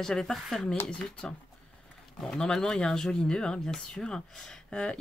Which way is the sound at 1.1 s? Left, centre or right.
Centre.